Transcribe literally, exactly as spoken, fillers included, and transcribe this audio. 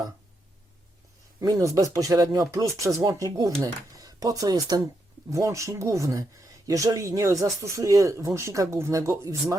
Minus bezpośrednio, plus przez włącznik główny. Po co jest ten włącznik główny? Jeżeli nie zastosuję włącznika głównego i wzmacniam